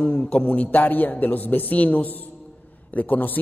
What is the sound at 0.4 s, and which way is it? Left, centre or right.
A man's voice, left.